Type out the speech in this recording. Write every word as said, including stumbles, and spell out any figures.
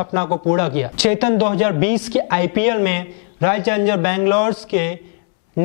सपना को पूरा किया। चेतन दो हज़ार बीस के I P L में रॉयल चैलेंजर बैंगलोर के।